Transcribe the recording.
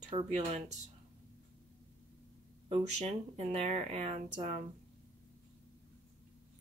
turbulent ocean in there, and